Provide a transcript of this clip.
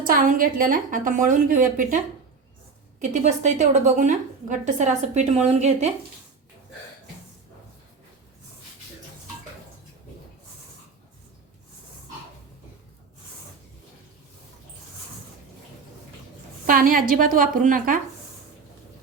चाळून घेतलेलं आहे. आता मळून घेऊया पीठ. किती बसतंय तेवढं बघून घट्टसर असं पीठ मळून घेते. पाणी अजिबात वापरू नका.